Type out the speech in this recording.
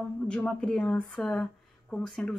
De uma criança como sendo